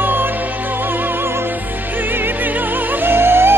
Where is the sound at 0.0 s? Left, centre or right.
Right.